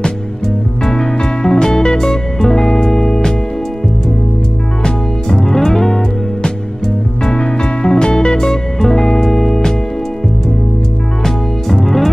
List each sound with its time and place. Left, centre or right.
0.8 s music: centre
4.8 s music: centre
7.2 s music: left
11.2 s music: centre